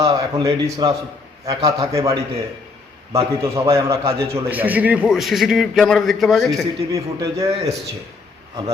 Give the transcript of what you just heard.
এখন লেডিসরা একা থাকে বাড়িতে, বাকি তো সবাই আমরা কাজে চলে যাই। সিসিটিভি ক্যামেরা দেখতে পাওয়া গেছে? সিসিটিভি ফুটেজে এসছে। আমরা।